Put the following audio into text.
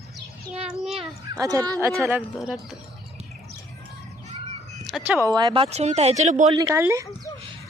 अच्छा अच्छा, रख दो रख दो। अच्छा बाबा है, बात सुनता है। चलो बॉल निकाल ले।